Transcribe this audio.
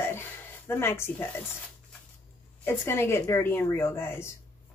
The MaxiPads. It's gonna get dirty and real, guys.